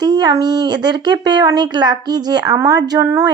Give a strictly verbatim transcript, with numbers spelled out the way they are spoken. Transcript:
আমি এদেরকে পেয়ে অনেক লাকি যে আমার জন্য।